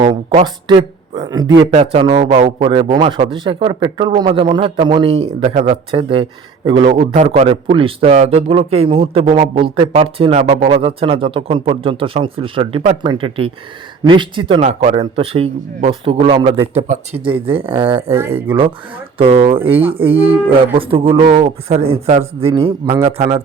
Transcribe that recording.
কস্টেপ দিয়ে পেঁচানো বা উপরে বোমা সদৃশ, একেবারে পেট্রোল বোমা যেমন হয় তেমনই দেখা যাচ্ছে যে এগুলো উদ্ধার করে পুলিশ। তা যতগুলোকে এই মুহূর্তে বোমা বলতে পারছি না বা বলা যাচ্ছে না যতক্ষণ পর্যন্ত সংশ্লিষ্ট ডিপার্টমেন্ট এটি নিশ্চিত না করেন। তো সেই বস্তুগুলো আমরা দেখতে পাচ্ছি যে এই যে এইগুলো, তো এই এই বস্তুগুলো officer in charge যিনি ভাঙ্গা থানার।